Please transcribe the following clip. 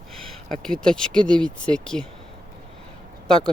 А квіточки, дивіться, які. Також.